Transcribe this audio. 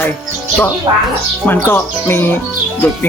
ก็ มันก็มีหลุดมี